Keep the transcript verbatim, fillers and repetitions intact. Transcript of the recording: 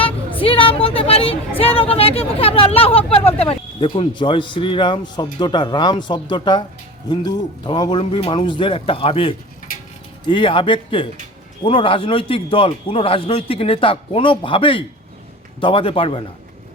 শ্রীরাম বলতে পারি, সেরকম একই মুখে আমরা আল্লাহ আকবার বলতে পারি। দেখুন, জয় শ্রীরাম শব্দটা, রাম শব্দটা হিন্দু ধর্মাবলম্বী মানুষদের একটা আবেগ। এই আবেগকে কোনো রাজনৈতিক দল, কোনো রাজনৈতিক নেতা কোনোভাবেই দবাতে পারবে না।